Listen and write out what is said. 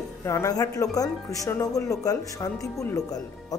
Ranaghat local, Krishnanagar local, Shantipur local.